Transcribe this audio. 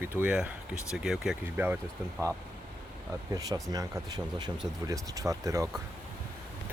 Kwituje, jakieś cegiełki, jakieś białe, to jest ten pub. A pierwsza wzmianka 1824 rok.